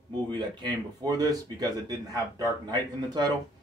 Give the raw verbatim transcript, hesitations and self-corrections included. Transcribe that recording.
movie that came before this because it didn't have Dark Knight in the title.